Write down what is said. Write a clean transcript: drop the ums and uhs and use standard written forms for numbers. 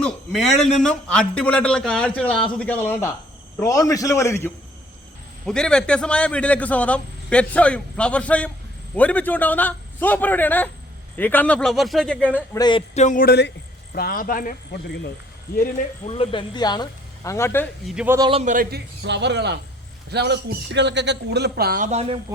മേളിൽ നിന്നും അടിപൊളിയായിട്ടുള്ള കാഴ്ചകൾ ആസ്വദിക്കാന്നുള്ളതാ. ഡ്രോൺ മിഷൻ പോലെ ഇരിക്കും. പുതിയൊരു വ്യത്യസ്തമായ വീഡിയോയിലേക്ക് സ്വാഗതം. പെറ്റ് ഷോയും ഫ്ലവർ ഷോയും ഒരുമിച്ച് കൊണ്ടാവുന്ന സൂപ്പർ വീഡിയോയാണ്. ഈ കാണുന്ന ഫ്ലവർ ഷോയ്ക്കൊക്കെയാണ് ഇവിടെ ഏറ്റവും കൂടുതൽ പ്രാധാന്യം കൊടുത്തിരിക്കുന്നത്. ഈ ഏരിയയിൽ ഫുള്ള് ബന്ദിയാണ്. അങ്ങോട്ട് 20ഓളം വെറൈറ്റി ഫ്ലവറുകളാണ്. പക്ഷെ നമ്മൾ കുട്ടികൾക്കൊക്കെ കൂടുതൽ പ്രാധാന്യം.